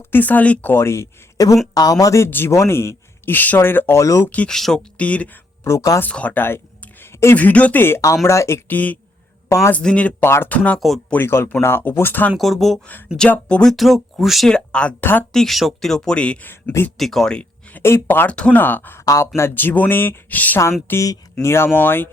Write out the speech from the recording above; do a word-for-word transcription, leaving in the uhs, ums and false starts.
শক্তিশালী করে এবং আমাদের জীবনে ঈশ্বরের অলৌকিক শক্তির প্রকাশ ঘটায়। এই ভিডিওতে আমরা একটি পাঁচ দিনের প্রার্থনা পরিকল্পনা উপস্থান করব, যা পবিত্র ক্রুশের আধ্যাত্মিক শক্তির ওপরে ভিত্তি করে। এই প্রার্থনা আপনার জীবনে শান্তি, নিরাময়।